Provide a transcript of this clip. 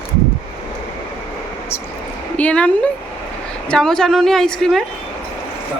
ইয়ে নামনি, চামচ আনোনি আইসক্রিমের?